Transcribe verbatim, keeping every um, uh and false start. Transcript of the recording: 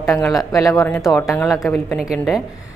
തോട്ടങ്ങൾ, വില കുറഞ്ഞ തോട്ടങ്ങളൊക്കെ വിൽപ്പനയ്ക്കുണ്ട്.